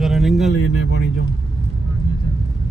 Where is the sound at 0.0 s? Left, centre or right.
Centre.